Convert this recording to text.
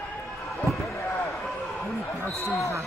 How many bounce do we have?